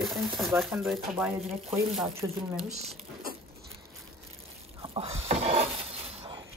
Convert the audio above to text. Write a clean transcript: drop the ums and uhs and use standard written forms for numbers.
Zaten böyle tabağıyla direkt koyayım, daha çözülmemiş. Of.